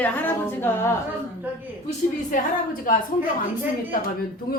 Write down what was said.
할아버지가 저기 92세 할아버지가 성경 암송했다고 하면 동영.